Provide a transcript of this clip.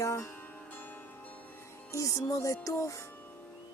Із молитов.